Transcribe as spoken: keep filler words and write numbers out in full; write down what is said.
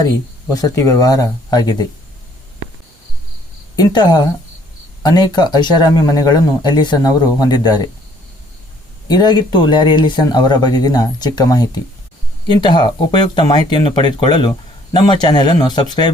ವಸತಿ ವ್ಯವಹಾರ ಆಗಿದೆ. ಇಂತಹ ಅನೇಕ ಐಷಾರಾಮಿ ಮನೆಗಳನ್ನು ಎಲ್ಲಿಸನ್ ಅವರು ಹೊಂದಿದ್ದಾರೆ. ಇದಾಗಿತ್ತು ಲ್ಯಾರಿ ಎಲ್ಲಿಸನ್ ಅವರ ಬಗೆಗಿನ ಚಿಕ್ಕ ಮಾಹಿತಿ. ಇಂತಹ ಉಪಯುಕ್ತ ಮಾಹಿತಿಯನ್ನು ಪಡೆದುಕೊಳ್ಳಲು ನಮ್ಮ ಚಾನೆಲ್ ಅನ್ನು ಸಬ್ಸ್ಕ್ರೈಬ್.